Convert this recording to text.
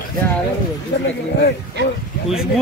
खुशबू.